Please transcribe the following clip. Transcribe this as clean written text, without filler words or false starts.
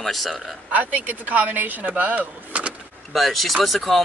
much soda. I think it's a combination of both. But she's supposed to call